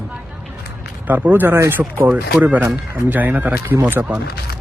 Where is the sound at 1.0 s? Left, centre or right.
Right.